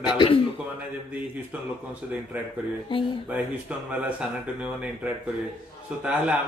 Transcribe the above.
Dallas ଲୋକମାନେ ଯେମିତି Houston ଲୋକଙ୍କ ସହିତ ଇଣ୍ଟରାକ୍ଟ କରିବେ ବା ହ୍ୟୁଷ୍ଟନ ବାଲା ସାନ୍ ଆଣ୍ଟୋନିଓ ମାନେ ଇଣ୍ଟରାକ୍ଟ କରିବେ, ସୋ ତାହେଲେ।